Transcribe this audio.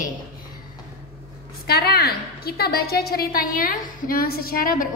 Sekarang kita baca ceritanya secara berurutan.